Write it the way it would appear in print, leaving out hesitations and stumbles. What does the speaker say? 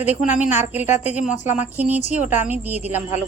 দেখুন আমি নারকেলটাতে যে মশলা মাখিয়ে নিয়েছি ওটা আমি দিয়ে দিলাম ভালো।